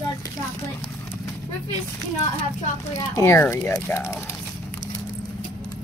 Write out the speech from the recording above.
Chocolate. Rufus cannot have chocolate at all. Here you go.